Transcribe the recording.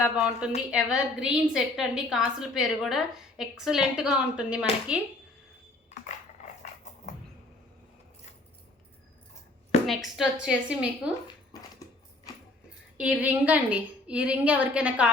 బాగుంటుంది. Ever green set అండి. కాసుల పేరు కూడా ఎక్సలెంట్గా ఉంటుంది మనకి. నెక్స్ట్ వచ్చేసి మీకు ఈ రింగ్ అండి. ఈ రింగ్ ఎవరికైనా.